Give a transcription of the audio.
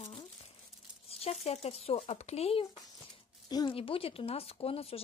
Так. Сейчас я это все обклею, и будет у нас конус уже.